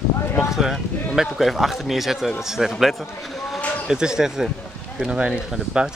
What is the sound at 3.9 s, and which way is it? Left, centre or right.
Speech, centre.